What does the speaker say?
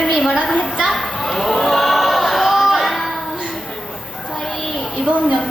이름이 뭐라고 했죠? 맞아요. 저희 이번